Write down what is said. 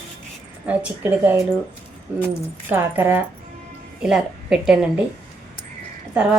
చిక్కుడుకాయలు, కాకర ఇలా పెట్టానండి. తర్వాత.